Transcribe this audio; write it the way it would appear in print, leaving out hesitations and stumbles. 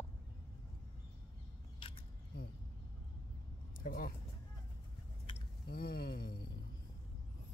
ទាំងអស់។